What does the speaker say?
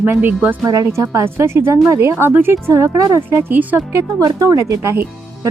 दरम्यान big boss मराठीच्या पाचव्या सीझनमध्ये अभिजित झळकणार असल्याची शक्यता वर्तवण्यात येत आहे. तर.